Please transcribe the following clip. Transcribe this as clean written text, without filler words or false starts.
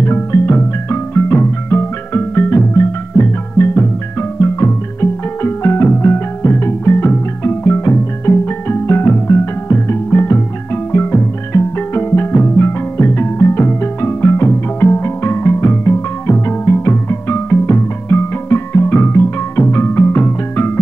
(no speech)